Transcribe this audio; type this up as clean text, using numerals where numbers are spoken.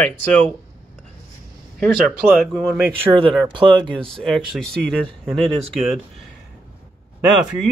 All right, so here's our plug. We want to make sure that our plug is actually seated, and it is good. Now, if you're